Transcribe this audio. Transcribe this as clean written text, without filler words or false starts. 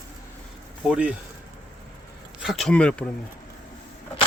벌이 싹 전멸해 버렸네.